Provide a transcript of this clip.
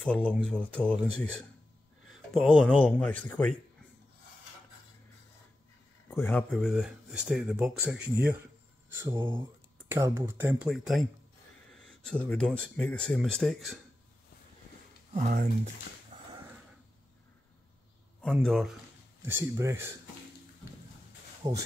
Furlongs were the tolerances. But all in all, I'm actually quite happy with the state of the box section here. So cardboard template time, so that we don't make the same mistakes. And under the seat brace, all